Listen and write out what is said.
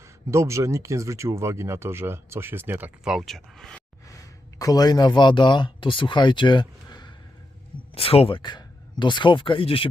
Dobrze, nikt nie zwrócił uwagi na to, że coś jest nie tak w aucie. Kolejna wada to, słuchajcie, schowek. Do schowka idzie się.